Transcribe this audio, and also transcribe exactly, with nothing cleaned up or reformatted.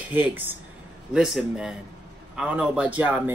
Kicks. Listen, man. I don't know about y'all, man.